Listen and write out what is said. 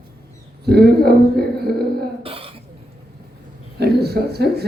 तुरुंगामध्ये घालवला आणि स्वातंत्र्य.